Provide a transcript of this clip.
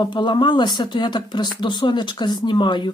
Поламалася, то я так до сонечка знімаю.